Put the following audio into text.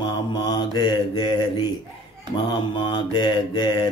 மா க க ரி மா மா க க.